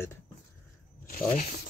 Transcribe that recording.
Sorry.